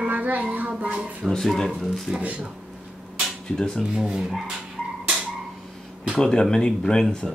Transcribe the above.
Mother anyhow buy from Don't say that, don't say that. She doesn't know. Because there are many brands.